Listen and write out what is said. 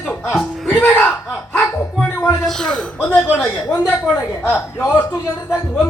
ಬಿಡಬೇಡ, ಹಾಕು ಕೋಣೆ ಒಳಗೆ ಅಂತ ಹೇಳುದು. ಒಂದೇ ಕೋಣೆಗೆ. ಒಂದೇ ಕೋಣೆಗೆ. ಎಷ್ಟು ಜನರು ತೆಗೆದು.